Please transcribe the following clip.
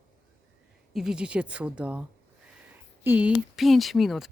I widzicie cudo. I 5 minut.